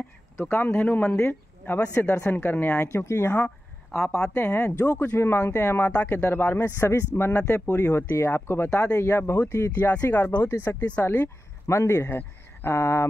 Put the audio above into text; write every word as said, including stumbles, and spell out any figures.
तो कामधेनु मंदिर अवश्य दर्शन करने आए, क्योंकि यहाँ आप आते हैं, जो कुछ भी मांगते हैं माता के दरबार में सभी मन्नतें पूरी होती है। आपको बता दें यह बहुत ही ऐतिहासिक और बहुत ही शक्तिशाली मंदिर है। आ,